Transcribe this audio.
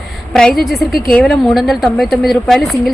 Price వచ్చేసరికి కేవలం 399 రూపాయలు. సింగిల్.